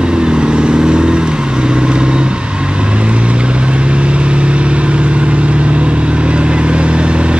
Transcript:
(no speech)